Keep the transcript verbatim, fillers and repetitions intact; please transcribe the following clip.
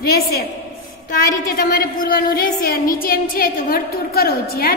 રહેશે. તો આ રીતે તમારે પૂરવાનું રહેશે. નીચે એમ છે કે વર્તુળ કરો જ્યાં.